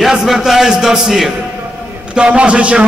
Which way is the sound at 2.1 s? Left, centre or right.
Right.